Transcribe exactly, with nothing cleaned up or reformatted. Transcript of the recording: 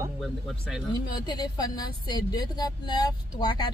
Website la. Nimewo telefòn nan se de trant nèf twa.